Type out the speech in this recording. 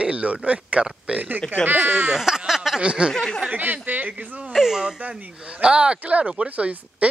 No es Carpelo. Es Carpelo. Es que somos botánicos. Ah, claro, por eso dice.